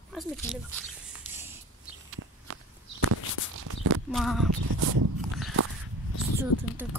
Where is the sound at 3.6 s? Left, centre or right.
Right.